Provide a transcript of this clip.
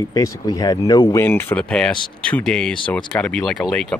Basically had no wind for the past 2 days, so it's got to be like a lake up.